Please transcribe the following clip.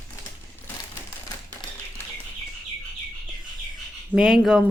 Mango.